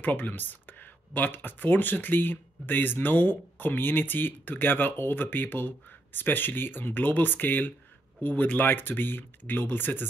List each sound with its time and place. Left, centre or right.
0.0 s speech: left